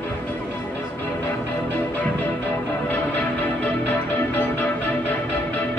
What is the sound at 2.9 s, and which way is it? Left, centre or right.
Music, centre.